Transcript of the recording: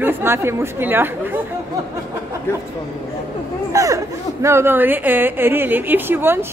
فلوس، ما في مشكلة. Gift from you. No, really, if she wants.